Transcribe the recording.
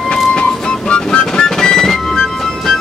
(no speech)